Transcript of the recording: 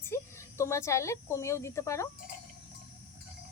তোমরা চাইলে কমিয়েও দিতে পারো।